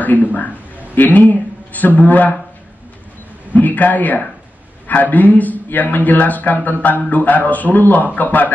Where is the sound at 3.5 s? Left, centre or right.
Left.